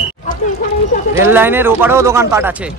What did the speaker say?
Rail লাইনের ওপারেও দোকানপাট আছে।